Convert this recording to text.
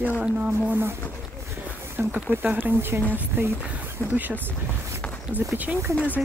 На ОМОНа. Там какое-то ограничение стоит. Иду сейчас за печеньками.